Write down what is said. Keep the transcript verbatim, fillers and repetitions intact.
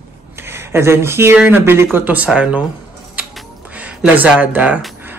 And then here, nabili ko to sa ano, Lazada.